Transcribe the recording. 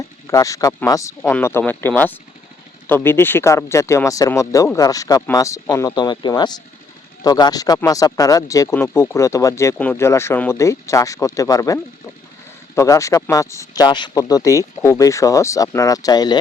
গ্রাস cup মাছ অন্যতম একটি মাছ। তো বিদেশি কার্প জাতীয় মাছের মধ্যেও গ্রাস কাপ মাছ অন্যতম একটি মাছ। তো গ্রাস কাপ মাছ আপনারা যে কোনো পুকুরে অথবা যে কোনো জলাশয়ের মধ্যেই চাষ করতে পারবেন। তো গ্রাস কাপ মাছ চাষ পদ্ধতি খুবই সহজ। আপনারা চাইলে।